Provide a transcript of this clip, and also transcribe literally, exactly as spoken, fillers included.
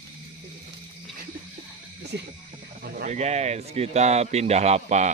Oke guys, kita pindah lapak.